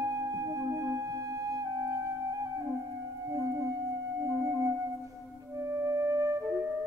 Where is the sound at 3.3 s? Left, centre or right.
Right.